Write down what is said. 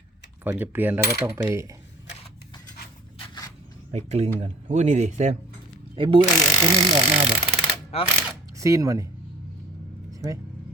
ก่อนจะเปลี่ยนเราก็ต้องไปกลึงก่อนอู้นี่ดิแซม ไอ้บูไอ้ตัวนี้มันออกมาบ่ ฮะ ซีนบ่นี่ ใช่ไหม?